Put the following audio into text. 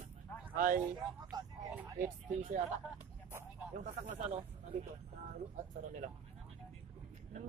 IHTC ata. Yung tatak na sa ano, nandito, sa ano nila.